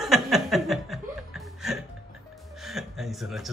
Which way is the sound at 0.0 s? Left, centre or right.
Centre.